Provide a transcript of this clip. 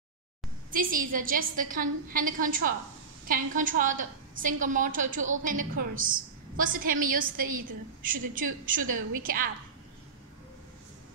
This is just the hand control. Can control the single motor to open and close. First time used it should wake up.